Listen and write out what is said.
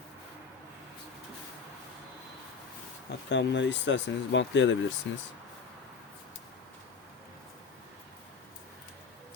Hatta bunları isterseniz bantlayabilirsiniz.